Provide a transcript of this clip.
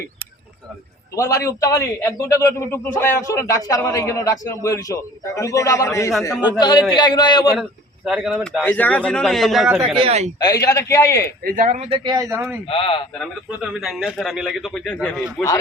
তোমার বাড়ি উপতাখালি। 1 ঘন্টা ধরে তুমি টুকটুক চালাই রাখছো, ড্রাগস কারবার এখানে ড্রাগস বয়ে দিছো। তুমি কোনটা আবার আমি জানতাম না। উপতাখালি থেকে এখানে আইয়া স্যার, এখানে আমি এই জায়গা চিনো নি? এই জায়গাটা কে আই? এই জায়গাটা কে আইয়ে? এই জায়গার মধ্যে কে আই জানো নি? হ্যাঁ। স্যার, আমি তো প্রথম আমি জানি না স্যার, আমি লাগি তো কইতেছি আমি।